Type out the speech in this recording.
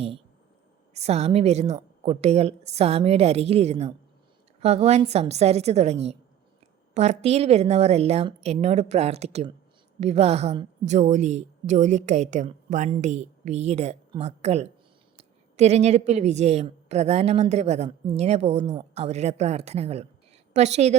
സ്വാമി വരുന്നു. കുട്ടികൾ സ്വാമിയുടെ അരികിലിരുന്നു. ഭഗവാൻ സംസാരിച്ചു തുടങ്ങി. പർത്തിയിൽ വരുന്നവർ എല്ലാം എന്നോട് പ്രാർത്ഥിക്കും. വിവാഹം, ജോലി, ജോലിക്കയറ്റം, വണ്ടി, വീട്, മക്കൾ, തിരഞ്ഞെടുപ്പിൽ വിജയം, പ്രധാനമന്ത്രി പദം, ഇങ്ങനെ പോകുന്നു അവരുടെ പ്രാർത്ഥനകൾ. പക്ഷേ.